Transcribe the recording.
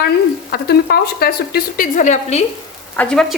पण आता तुम्ही पाहू शकता, सुट्टी सुट्टीच झाली आपली, अजिबात.